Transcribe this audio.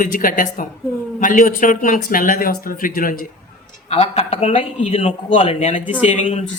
Fridge కట్టేస్తాం, మళ్ళీ వచ్చినప్పటికి మనకి స్మెల్ అది వస్తుంది ఫ్రిడ్జ్ నుంచి. అలా కట్టకుండా ఇది నొక్కుకోవాలండి. ఎనర్జీ సేవింగ్ నుంచి.